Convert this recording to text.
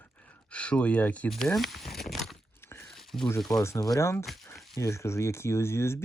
Що, як іде. Дуже класний варіант. Я ж кажу, який ось USB.